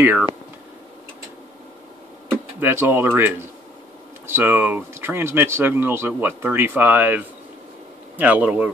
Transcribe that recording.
Here, that's all there is. So to transmit signals at what, 35, yeah, a little over.